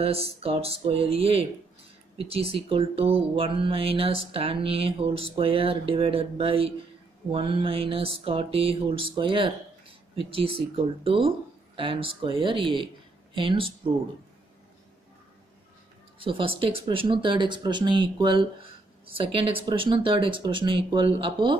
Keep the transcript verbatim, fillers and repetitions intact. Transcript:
Plus cot square A, which is equal to one minus tan A whole square divided by one minus cot A whole square, which is equal to tan square A. Hence proved. So first expression, third expression equal, second expression, third expression equal. அப்போ.